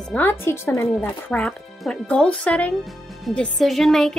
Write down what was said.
Does not teach them any of that crap, but goal setting, decision making.